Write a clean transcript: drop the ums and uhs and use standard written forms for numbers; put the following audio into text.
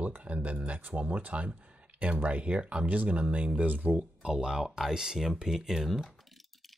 And then next one more time. And right here, I'm just gonna name this rule allow ICMP in.